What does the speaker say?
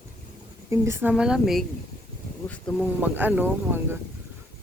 Imbis na malamig, gusto mong mag ano, mag